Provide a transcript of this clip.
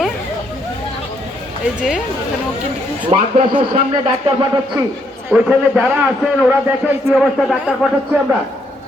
এই যে এখানেও কিন্তু খুব মাদ্রাসার সামনে ডাক্তার পাঠাচ্ছি, ওইখানে যারা আছেন ওরা দেখেন কি অবস্থা, ডাক্তার পাঠাচ্ছি আমরা।